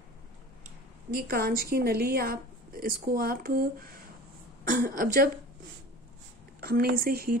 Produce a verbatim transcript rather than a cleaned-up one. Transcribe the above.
ये कांच की नली, आप इसको आप अब जब हमने इसे हीट।